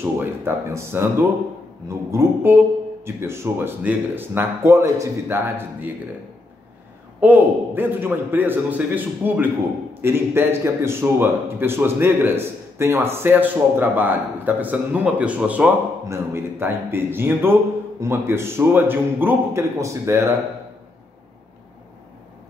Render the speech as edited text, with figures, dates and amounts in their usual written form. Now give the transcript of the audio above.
Ele está pensando no grupo de pessoas negras, na coletividade negra. Ou, dentro de uma empresa, no serviço público, ele impede que pessoas negras tenham acesso ao trabalho. Ele está pensando numa pessoa só? Não, ele está impedindo uma pessoa de um grupo que ele considera